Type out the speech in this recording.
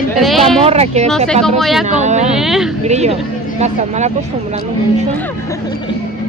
Esta morra quiere ser No sé cómo voy a comer. Grillo, la estás mal acostumbrando mucho.